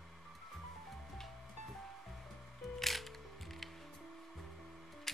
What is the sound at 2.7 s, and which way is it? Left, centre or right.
Music, centre.